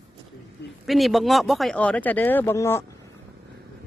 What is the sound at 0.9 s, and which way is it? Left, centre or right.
Speech, centre.